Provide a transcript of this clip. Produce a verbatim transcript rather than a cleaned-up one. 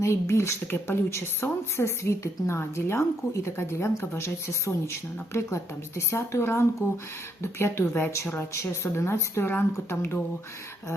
Найбільш таке палюче сонце світить на ділянку, і така ділянка вважається сонячною. Наприклад, там з десятої ранку до п'ятої вечора, чи з одинадцятої ранку там до